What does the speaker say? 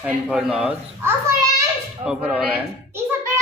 N for nose. O for orange. O for orange. P for